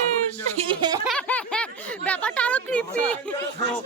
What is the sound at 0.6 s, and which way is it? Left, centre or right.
Speech, centre.